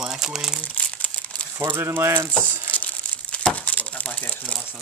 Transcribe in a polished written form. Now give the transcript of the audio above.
Blackwing. Forbidden Lands. That black actually lost.